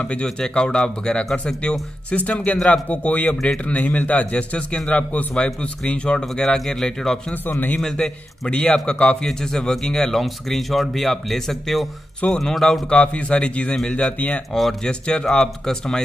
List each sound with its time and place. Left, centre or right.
0.0 s a man's voice: centre
12.9 s a man's voice: centre